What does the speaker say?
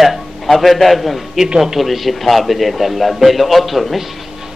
Affedersin, it oturuşu tabir ederler. Böyle oturmuş.